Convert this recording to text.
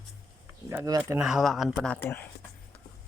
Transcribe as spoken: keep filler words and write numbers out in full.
Gagawin natin na hawakan pa natin.